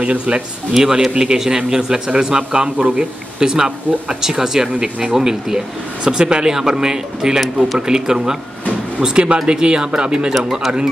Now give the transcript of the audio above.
Amazon flex, ये वाली application है अमेजन फ्लेक्स। अगर इसमें आप काम करोगे तो इसमें आपको अच्छी खासी अर्निंग देखने को मिलती है। सबसे पहले यहाँ पर मैं 3 लाइन पे ऊपर क्लिक करूँगा। उसके बाद देखिए यहाँ पर अभी मैं जाऊँगा अर्निंग।